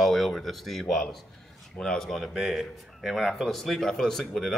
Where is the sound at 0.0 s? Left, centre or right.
Centre.